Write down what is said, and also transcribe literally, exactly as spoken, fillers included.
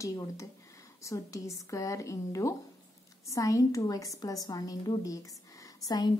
T കൊടുത്ത് so t square into sine two x plus one into d x sine.